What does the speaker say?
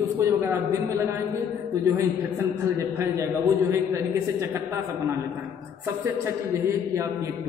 उसको जब अगर आप दिन में लगाएंगे तो जो है इन्फेक्शन फैल जाएगा, वो जो है एक तरीके से चकत्ता सा बना लेता है। सबसे अच्छा चीज़ यही है कि आप ये।